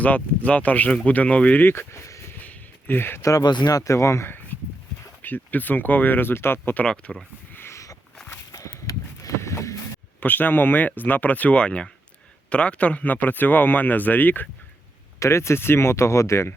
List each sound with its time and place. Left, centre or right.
0.0 s speech: centre
1.6 s speech: left
2.4 s a sound: left
3.2 s speech: left
3.4 s speech: left
5.2 s a man's voice: left
6.8 s speech: centre
7.5 s a sound: left
8.3 s walk: left
10.2 s a man's voice: left
15.2 s speech: left